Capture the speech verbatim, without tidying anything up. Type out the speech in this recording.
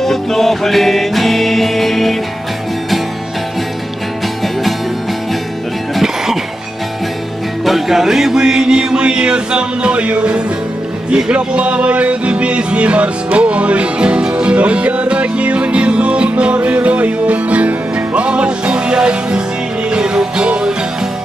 Утоплени. Только, только рыбы немые за мною тихо плавают в бездне морской. Только раки внизу норы роют, помашу я им синей рукой.